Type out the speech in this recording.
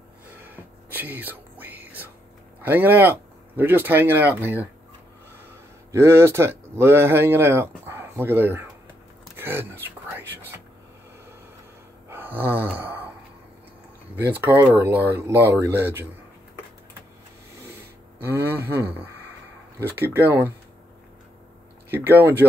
Jeez Louise. Hanging out. They're just hanging out in here. Just hanging out. Look at there. Goodness gracious. Ah. Vince Carter, a lottery legend. Mm-hmm. Just keep going. Keep going, Jill.